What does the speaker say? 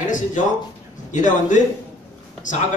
என்ன செஞ்சோம், இதை வந்து சாக்கடை.